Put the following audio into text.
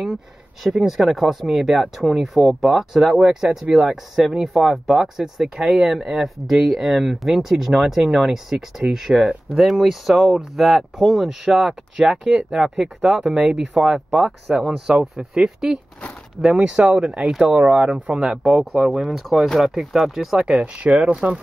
Shipping is going to cost me about 24 bucks. So that works out to be like 75 bucks. It's the KMFDM vintage 1996 t-shirt. Then we sold that Paul and Shark jacket that I picked up for maybe 5 bucks. That one sold for 50. Then we sold an $8 item from that bulk lot of women's clothes that I picked up, just like a shirt or something.